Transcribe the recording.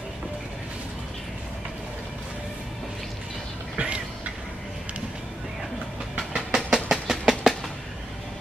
(no speech)